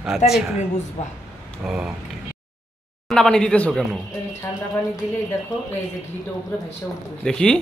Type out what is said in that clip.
তাহলে তুমি বুঝবা। ঠান্ডা পানি দিতেছো কেন? এই ঠান্ডা পানি দিলেই দেখো এই যে ঘিটা উপরে ভেসে উঠবে। দেখি।